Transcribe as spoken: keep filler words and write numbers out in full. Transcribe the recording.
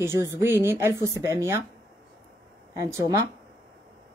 كيجيو زوينين، ألف وسبعمية. هانتوما.